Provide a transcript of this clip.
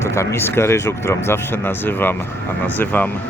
To ta miska ryżu, którą zawsze nazywam, a nazywam.